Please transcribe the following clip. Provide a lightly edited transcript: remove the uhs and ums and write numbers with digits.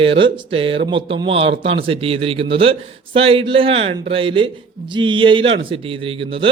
Stair മൊത്തം വാർത്താണ് set ചെയ്തിരിക്കുന്നത്. സൈഡിൽ ഹാൻഡ് റെയിൽ GIയിലാണ് സെറ്റ് ചെയ്തിരിക്കുന്നത്.